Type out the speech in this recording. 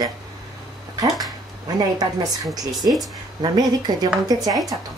رقيق. وهنايا بعد ما سخنت لي زيت نرمي هذيك des rondelles تاعي تاع.